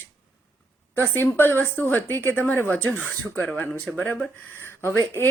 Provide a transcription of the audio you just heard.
તો સિમ્પલ વસ્તુ હતી કે તમારે વજન ઓછું કરવાનું છે, બરાબર? હવે એ.